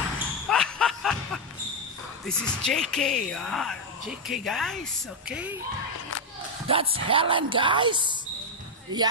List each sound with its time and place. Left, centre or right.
0.5 s a sound: centre
2.2 s speech: centre
6.7 s speech: centre